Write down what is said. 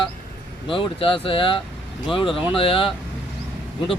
నోవిడి చాసయ్య, నోవిడి Ramanaiah, Gundu.